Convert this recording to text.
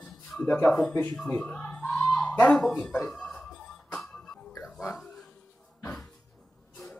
E daqui a pouco o peixe frita. Pera aí um pouquinho, pera aí. Gravando.